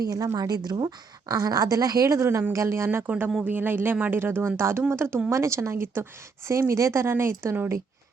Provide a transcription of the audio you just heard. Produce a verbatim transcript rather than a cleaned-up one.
ಎಲ್ಲ ಮಾಡಿದರು. ಅದೆಲ್ಲ ಹೇಳಿದ್ರು ನಮಗೆ ಅಲ್ಲಿ ಅನಕೊಂಡ ಮೂವಿ ಎಲ್ಲ ಇಲ್ಲೇ ಮಾಡಿರೋದು ಅಂತ. ಅದು ಮಾತ್ರ ತುಂಬಾ ಚೆನ್ನಾಗಿತ್ತು. ಸೇಮ್ ಇದೇ ಥರನೇ ಇತ್ತು ನೋಡಿ.